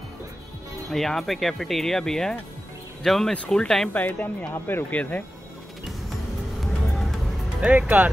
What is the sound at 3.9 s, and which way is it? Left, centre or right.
Speech, left.